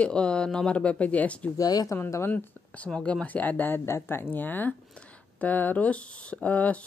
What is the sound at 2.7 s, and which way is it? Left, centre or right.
Speech, centre.